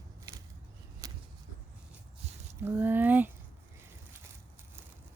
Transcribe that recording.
เว้ย